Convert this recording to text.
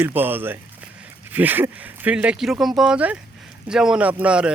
পাওয়া যায়। ফিলটা কীরকম পাওয়া যায়? যেমন আপনার।